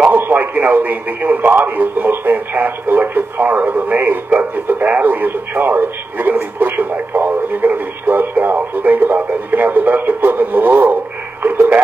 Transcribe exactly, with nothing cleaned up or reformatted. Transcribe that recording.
Almost like, you know, the, the human body is the most fantastic electric car ever made, but if the battery isn't charged, you're gonna be pushing that car and you're gonna be stressed out. So think about that. You can have the best equipment in the world, but if the